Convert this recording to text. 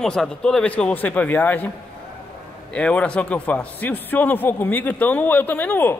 Moçada, toda vez que eu vou sair pra viagem, é a oração que eu faço. Se o senhor não for comigo, então não, eu também não vou.